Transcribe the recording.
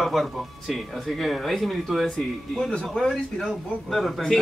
Cuerpo. Sí, así que hay similitudes y Bueno, se puede haber inspirado un poco. De repente.